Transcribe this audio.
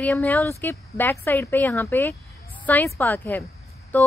है और उसके बैक साइड पे यहाँ पे साइंस पार्क है। तो।